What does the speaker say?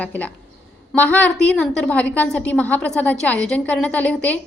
केला. महाआरती नंतर भाविकांसाठी महाप्रसादाचे आयोजन करण्यात आले होते.